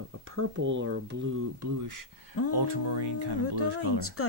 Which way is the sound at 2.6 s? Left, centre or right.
Right.